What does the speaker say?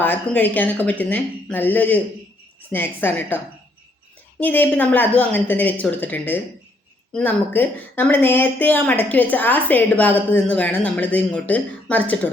ആർക്കും കഴിക്കാനൊക്കെ പറ്റുന്ന നല്ലൊരു സ്നാക്സാണ് കേട്ടോ. ഇനി ഇതേപ്പം നമ്മൾ അതും അങ്ങനെ തന്നെ വെച്ച് കൊടുത്തിട്ടുണ്ട്. ഇനി നമ്മൾ നേരത്തെ ആ മടക്കി വെച്ച ആ സൈഡ് ഭാഗത്ത് നിന്ന് വേണം നമ്മളിത് ഇങ്ങോട്ട് മറിച്ചിട്ട്.